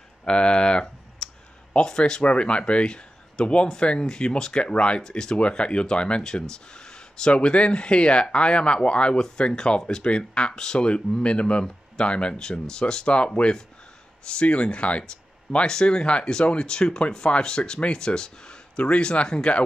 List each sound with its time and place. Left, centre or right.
0.2 s clicking: centre
1.7 s speech: centre